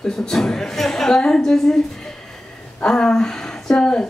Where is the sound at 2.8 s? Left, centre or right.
Centre.